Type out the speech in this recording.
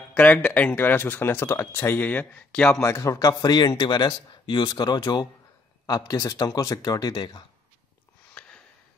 Cracked antivirus use करने से तो अच्छा ही है कि आप माइक्रोसॉफ्ट का free antivirus use करो जो आपके सिस्टम को सिक्योरिटी देगा।